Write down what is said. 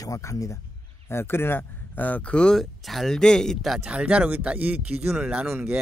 정확합니다. 그러나 그 잘 돼 있다, 잘 자라고 있다 이 기준을 나누는 게.